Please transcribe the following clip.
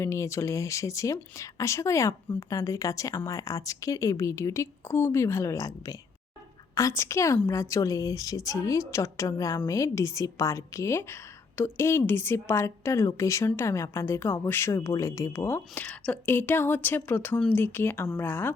নিয়ে চলে এসেছি। আশা করি আপনাদের কাছে আমার আজকের এই ভিডিওটি খুবই ভালো লাগবে। আজকে আমরা চলে এসেছি চট্টগ্রামে ডিসি পার্কে। তো এই ডিসি পার্কটার লোকেশনটা আমি আপনাদেরকে অবশ্যই বলে দেব। তো এটা হচ্ছে প্রথম দিকে আমরা।